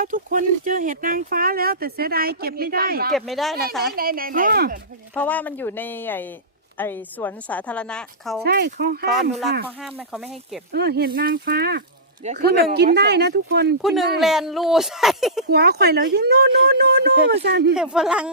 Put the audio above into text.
ทุกคนเจอเห็ดนางฟ้าแล้วแต่เสียดายเก็บไม่ได้ เก็บไม่ได้นะคะ ไหนไหนไหน เพราะว่ามันอยู่ในไอ้สวนสาธารณะเขา ใช่เขา เขา ห้าม อนุรักษ์ ค่ะ เขาห้ามไหมเขาไม่ให้เก็บ เออเห็ดนางฟ้า คือแบบกินได้นะทุกคน ผู้หนึ่งแลนลูใส่ หัวข่อยแล้วยัง no no no no มาสั่น ฝรั่ง.